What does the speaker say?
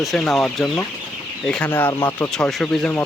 নেওয়ার জন্য। এখানে আর মাত্র 600 পিসের মতো।